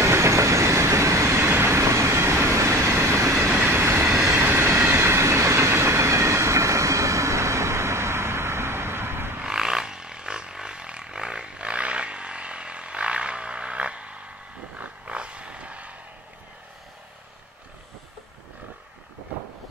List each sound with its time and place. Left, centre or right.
0.0 s train: right
4.4 s train: right
9.4 s a sound: centre